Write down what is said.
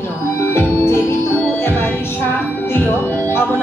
Je rituku eba risa twiyo obono.